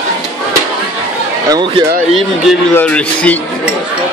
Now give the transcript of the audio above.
And look at that, he even gave me the receipt.